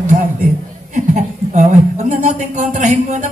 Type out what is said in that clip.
Bakit? Okay. Huwag na natin kontrahin muna.